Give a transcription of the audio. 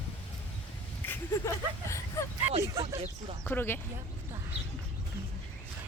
와, 이 꽃 예쁘다. 그러게. 예쁘다.